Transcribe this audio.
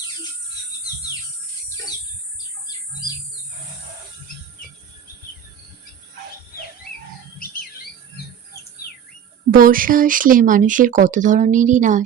বর্ষা আসলে মানুষের কত ধরনেরই না।